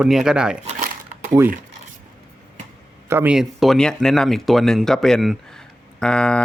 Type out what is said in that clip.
คนนี้ก็ได้ อุ้ย ก็มีตัวเนี้ยแนะนำอีกตัวหนึ่งก็เป็น